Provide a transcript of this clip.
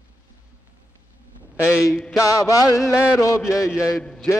Hej, kawalerowie, jedzie.